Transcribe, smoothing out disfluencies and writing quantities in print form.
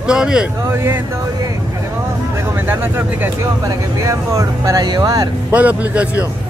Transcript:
¿Todo bien? Todo bien, todo bien. Queremos recomendar nuestra aplicación para que pidan para llevar. ¿Cuál aplicación?